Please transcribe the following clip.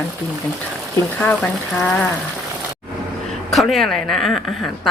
กินกันค่ะกินข้าวกันค่ะ เขาเรียกอะไรนะอาหาร